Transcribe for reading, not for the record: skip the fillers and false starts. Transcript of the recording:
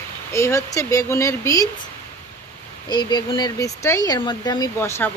এই হচ্ছে বেগুনের বীজ, এই বেগুনের বীজটাই এর মধ্যে আমি বসাবো।